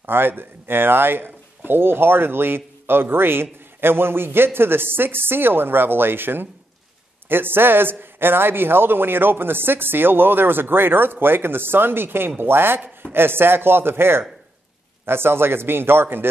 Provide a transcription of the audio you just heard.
All right, and I wholeheartedly agree. And when we get to the sixth seal in Revelation, it says, "And I beheld, and when he had opened the sixth seal, lo, there was a great earthquake, and the sun became black as sackcloth of hair." That sounds like it's being darkened,